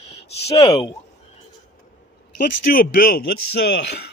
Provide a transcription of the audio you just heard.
So, let's do a build. Let's